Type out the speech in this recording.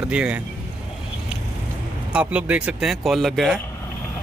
दिए गए हैं। आप लोग देख सकते हैं कॉल लग गया है।